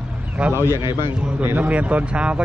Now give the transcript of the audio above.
ครับ เรายังไงบ้าง ส่วนนักเรียนตอนเช้าก็